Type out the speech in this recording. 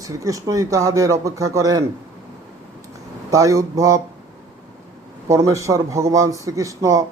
শ্রীকৃষ্ণই তাহাদের অপেক্ষা করেন। তাই উদ্ভব পরমেশ্বর ভগবান শ্রীকৃষ্ণ।